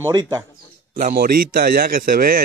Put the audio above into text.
Morita. La morita allá que se ve.